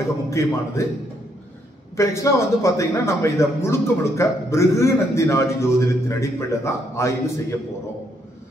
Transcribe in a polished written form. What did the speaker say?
மிக முக்கியமானது. இப்போ ஆக்சுவலாக வந்து பார்த்தீங்கன்னா நம்ம இதை முழுக்க முழுக்க பிருகு நந்தி நாடி ஜோதிடத்தின் அடிப்படையில் தான் ஆய்வு செய்ய போறோம்.